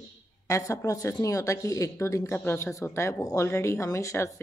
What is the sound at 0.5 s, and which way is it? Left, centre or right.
A woman's voice, left.